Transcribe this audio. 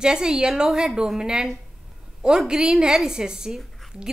जैसे येलो है डोमिनेंट और ग्रीन है रिसेसिव।